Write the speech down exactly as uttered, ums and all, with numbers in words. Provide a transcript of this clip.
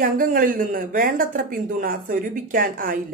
അംഗങ്ങളിൽ നിന്ന് വേണ്ടത്ര പിന്തുണ സ്വരൂപിക്കാൻ ആയില്ല.